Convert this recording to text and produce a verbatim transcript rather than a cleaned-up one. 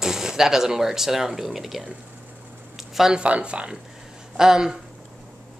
That doesn't work, so now I'm doing it again. Fun, fun, fun. Um...